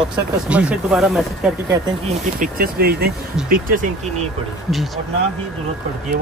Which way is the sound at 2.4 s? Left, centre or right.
Right.